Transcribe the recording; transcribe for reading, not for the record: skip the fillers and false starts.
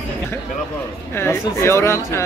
Yoran.